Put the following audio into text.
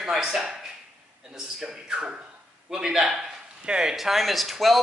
My sack, and this is gonna be cool. We'll be back. Okay, time is 12.